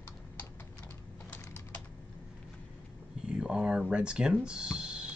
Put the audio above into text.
You are Redskins.